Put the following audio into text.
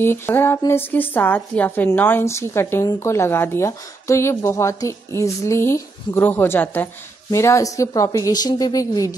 अगर आपने इसकी 7 या फिर 9 इंच की कटिंग को लगा दिया तो ये बहुत ही ईजिली ही ग्रो हो जाता है। मेरा इसके प्रोपिगेशन पे भी एक वीडियो।